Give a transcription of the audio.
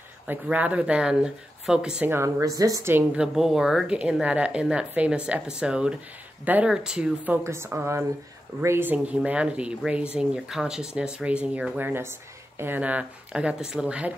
Like, rather than focusing on resisting the Borg in that famous episode, better to focus on raising humanity, raising your consciousness, raising your awareness. And I got this little head.